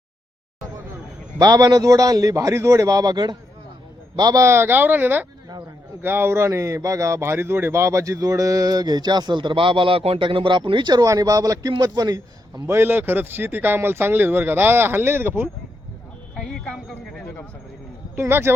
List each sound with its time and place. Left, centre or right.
1.4 s speech: right
4.4 s speech: right
11.0 s speech: right
12.6 s speech: right
16.3 s speech: centre
18.2 s speech: right